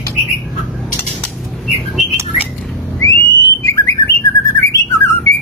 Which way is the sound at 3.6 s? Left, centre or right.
Left.